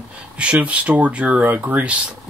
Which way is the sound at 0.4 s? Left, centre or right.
Right.